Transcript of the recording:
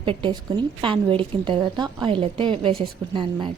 పెట్టేసుకుని ప్యాన్ వేడెక్కిన తర్వాత ఆయిల్ అయితే వేసేసుకుంటున్నాను అనమాట.